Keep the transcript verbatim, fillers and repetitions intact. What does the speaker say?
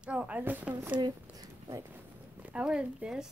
Oh, I just want to say, like, I wear this.